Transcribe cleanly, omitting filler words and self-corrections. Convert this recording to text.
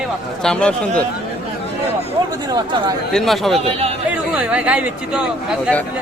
চামড়াও সুন্দর। অল্প দিনের বাচ্চা ভাই। 3 মাস হবে তো? এইরকম ভাই, গায়ে বেচছি তো।